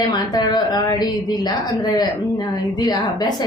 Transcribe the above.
ಮಾತಾಡಿ ಇದಿಲ್ಲ, ಅಂದರೆ ಇದಿಲ್ಲ, ಅಭ್ಯಾಸ.